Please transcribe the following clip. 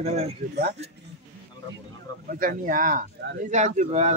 மச்சான், நீயா? நீ சாச்சு.